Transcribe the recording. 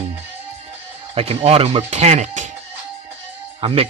Like an auto mechanic. I make